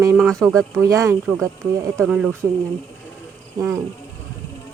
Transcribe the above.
May mga sugat po yan. Sugat po yan. Ito ng lotion yan. Yan.